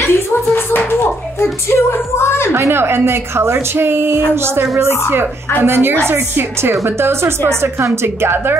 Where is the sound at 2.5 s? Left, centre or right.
Right.